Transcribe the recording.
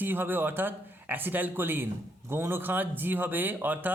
হবে অর্থাৎ অ্যাসিটাইলকোলিন। গৌণ খাঁজ জি হবে অর্থাৎ।